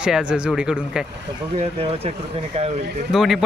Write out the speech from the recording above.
आज जोडीकडून काय? तर बघूया देवाच्या कृपेने काय होईल ते. दोन्ही.